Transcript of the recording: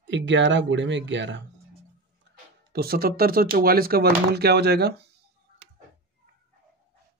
11 गुणे में 11। तो 7744 का वर्गमूल क्या हो जाएगा?